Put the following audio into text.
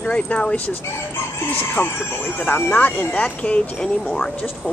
Right now he's comfortable. He said, I'm not in that cage anymore. Just hold.